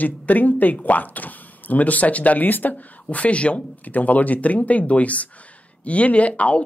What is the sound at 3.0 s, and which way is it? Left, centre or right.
Speech, left.